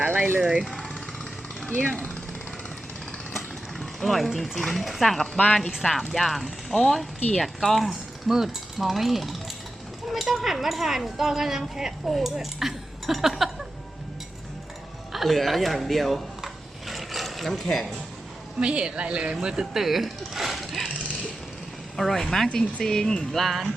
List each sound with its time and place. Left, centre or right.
0.1 s speech: right
0.3 s speech: centre
3.3 s vehicle: centre
4.3 s speech: centre
4.5 s speech: centre
15.1 s a sound: centre
18.6 s speech: centre
21.9 s speech: centre